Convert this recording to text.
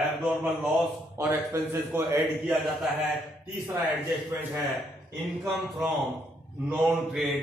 Abnormal loss और expenses को add किया जाता है। तीसरा एडजस्टमेंट है income from non trade.